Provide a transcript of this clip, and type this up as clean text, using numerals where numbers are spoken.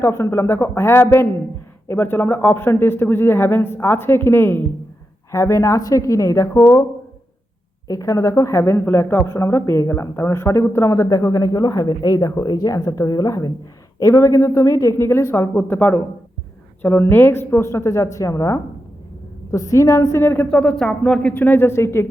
Option পেলাম, দেখো haven. এবার চলো আমরা অপশন টেস্টে খুঁজি যে হ্যাভেন্স আছে কি নেই, হ্যাভেন আছে কি নেই। দেখো এখানে দেখো হ্যাভেন বলে একটা অপশন আমরা পেয়ে গেলাম। তার মানে সঠিক উত্তর আমাদের দেখো এখানে কি হলো? হ্যাভেন। এই দেখো, এই যে অ্যান্সারটা হয়ে গেলো হ্যাভেন। এইভাবে কিন্তু তুমি টেকনিক্যালি সলভ করতে পারো। চলো নেক্সট প্রশ্নতে যাচ্ছি আমরা। তো সিন আনসিনের ক্ষেত্রে অত চাপ নেওয়ার কিছু নাই, জাস্ট এই।